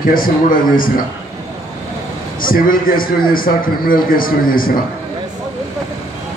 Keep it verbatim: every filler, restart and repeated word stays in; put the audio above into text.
కేసులు కూడా చేసిన, సివిల్ కేసులు చేసిన, క్రిమినల్ కేసులు చేసిన.